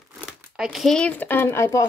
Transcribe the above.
I caved and I bought